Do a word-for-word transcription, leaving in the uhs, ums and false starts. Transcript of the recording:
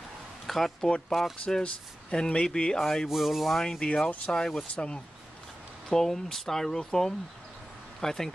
Cardboard boxes, and maybe I will line the outside with some foam, styrofoam. I think.